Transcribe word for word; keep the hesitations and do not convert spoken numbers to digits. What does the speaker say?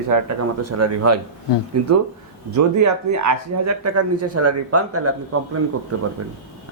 হাজার টাকার মতো স্যালারি হয়। কিন্তু যদি আপনি আশি হাজার টাকার নিচে স্যালারি পান, তাহলে আপনি কমপ্লেন করতে পারবেন।